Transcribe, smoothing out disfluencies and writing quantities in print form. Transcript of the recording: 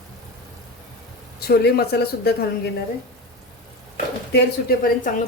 छोले मसालासुद्धा घालून घेणार आहे. तेल सुटेपर्यंत चांगलं.